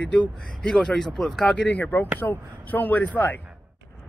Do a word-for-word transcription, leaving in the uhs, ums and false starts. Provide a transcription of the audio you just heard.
To do. He gonna show you some pull-ups. Kyle, get in here, bro. Show, show him what it's like.